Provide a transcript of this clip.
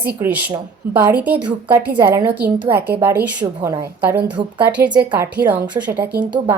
শ্রীকৃষ্ণ। বাড়িতে ধূপকাঠি জ্বালানো কিন্তু একেবারেই শুভ নয়, কারণ ধূপকাঠির যে কাঠির অংশ সেটা কিন্তু।